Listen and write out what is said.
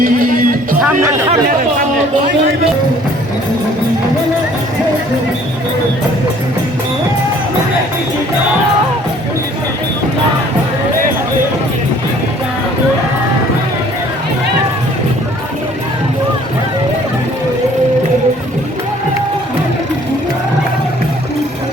সামনে সামনে সামনে।